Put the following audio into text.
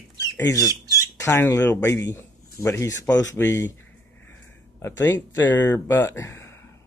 He's a tiny little baby, but he's supposed to be, I think they're about